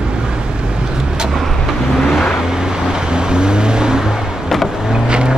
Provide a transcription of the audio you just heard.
(no speech)